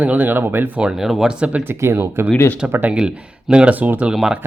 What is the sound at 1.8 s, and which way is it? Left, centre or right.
Speech, right.